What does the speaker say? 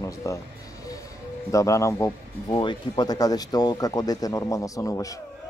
Да бранам во екипата каде што како дете нормално сонуваш.